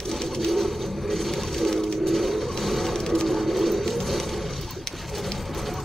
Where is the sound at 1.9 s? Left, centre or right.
Centre.